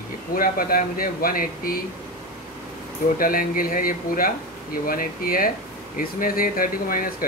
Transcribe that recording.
ये पूरा पता है मुझे 180 टोटल एंगल है, ये पूरा ये 180 है। इसमें से ये 30 को माइनस कर।